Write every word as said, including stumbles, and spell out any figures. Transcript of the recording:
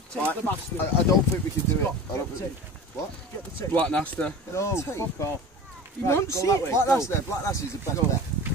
Take the bastard. I, I don't think we can do it. I don't think we, what? Get the tape. Black Nasta. No, fuck off. He wants it. Black Nasta, Black Nasta is the best bet.